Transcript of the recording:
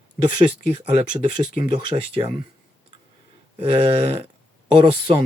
Do wszystkich, ale przede wszystkim do chrześcijan, o rozsądek.